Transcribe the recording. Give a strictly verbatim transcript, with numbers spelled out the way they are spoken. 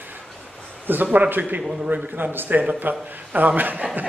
There's one or two people in the room who can understand it, but um,